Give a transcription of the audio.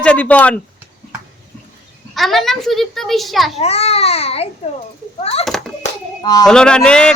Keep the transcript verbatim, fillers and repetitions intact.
দীপন। আমার নাম সুদীপ্ত বিশ্বাস। হ্যাঁ, এই তো। হলো না। নেক্সট।